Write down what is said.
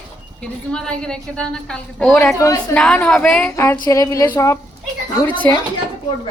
ওর এখন স্নান হবে আর ছেলেপিলে সব ঘুরছে।